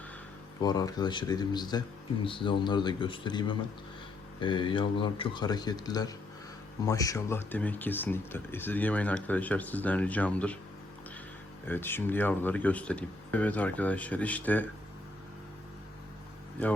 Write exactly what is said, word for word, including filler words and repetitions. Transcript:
Var arkadaşlar elimizde. Şimdi size onları da göstereyim hemen. Ee, yavrular çok hareketliler. Maşallah demek kesinlikle. Esirgemeyin arkadaşlar, sizden ricamdır. Evet, şimdi yavruları göstereyim. Evet arkadaşlar, işte.